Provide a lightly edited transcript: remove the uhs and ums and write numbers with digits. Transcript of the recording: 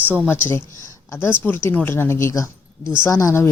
So much ರೀ. ಅದ ಸ್ಫೂರ್ತಿ ನೋಡ್ರಿ ನನಗೀಗ. ದಿವಸ ನಾನು.